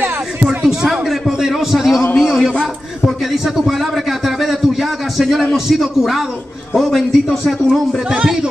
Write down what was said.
Por tu sangre poderosa, Dios mío, Jehová, porque dice tu palabra que a través de tu llaga, Señor, hemos sido curados. Oh, bendito sea tu nombre. Te pido.